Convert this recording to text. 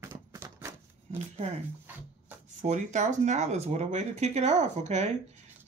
Okay. $40,000. What a way to kick it off, okay?